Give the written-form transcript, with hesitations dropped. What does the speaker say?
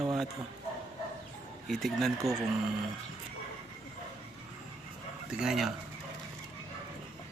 Ginawa to. Itignan ko kung tignan nyo.